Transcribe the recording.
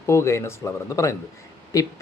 Hypogynous flower എന്ന് പറയുന്നത്.